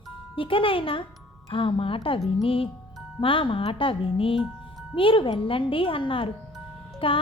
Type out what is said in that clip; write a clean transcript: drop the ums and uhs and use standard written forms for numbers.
ఇకనైనా ఆ మాట విని, మా మాట విని మీరు వెళ్ళండి అన్నారు.